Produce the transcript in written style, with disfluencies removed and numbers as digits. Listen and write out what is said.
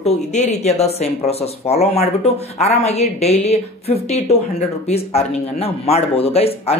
ಇದೇ ರೀತಿಯಾದ same process follow ಮಾಡಿಬಿಟ್ಟು ಆರಾಮಾಗಿ daily 50 to 100 rupees earning ಅನ್ನ ಮಾಡಬಹುದು ಗೈಸ್.